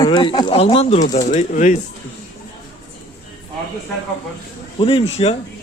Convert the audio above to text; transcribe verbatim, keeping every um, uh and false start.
Re- Almandır o da. Re- Reis. Arda Serkapı. Bu neymiş ya?